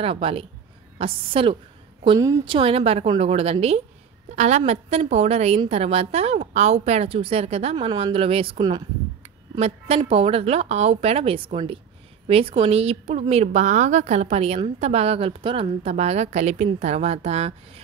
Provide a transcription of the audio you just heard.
అవ్వాలి. అస్సలు కొంచెం అయినా బరక ఉండకూడదండి. అలా మెత్తని పౌడర్ అయిన తర్వాత ఆవు పేడ చూశారు కదా, మనం అందులో వేసుకున్నాం. మెత్తని పౌడర్లో ఆవు పేడ వేసుకోండి. వేసుకొని ఇప్పుడు మీరు బాగా కలపాలి. ఎంత బాగా కలుపుతారో అంత బాగా కలిపిన తర్వాత.